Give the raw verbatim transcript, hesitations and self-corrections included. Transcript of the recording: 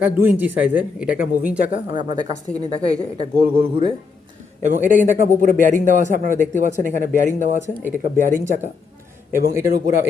দুই ইঞ্চি সাইজের। এটা একটা মুভিং চাকা, আমি আপনাদের কাছ থেকে নিয়ে দেখাই যে এটা গোল গোল ঘুরে, এবং এটা কিন্তু একটা উপরে বেয়ারিং দেওয়া আছে, আপনারা দেখতে পাচ্ছেন এখানে বেয়ারিং দেওয়া আছে। এটা একটা বেয়ারিং চাকা এবং এটার উপরে।